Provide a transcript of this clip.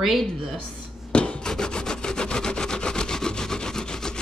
Braid this.